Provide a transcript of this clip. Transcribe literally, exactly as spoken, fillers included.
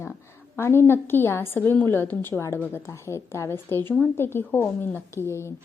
आणि नक्की या, सगळी मुलं तुमची वाट बघत आहेत. त्यावेळेस तेजू म्हणते की हो, मी नक्की येईन.